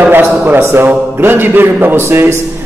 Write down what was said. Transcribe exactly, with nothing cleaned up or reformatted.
Abraço no coração, grande beijo para vocês.